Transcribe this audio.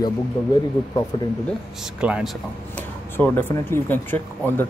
We have booked a very good profit into the client's account. So definitely you can check all the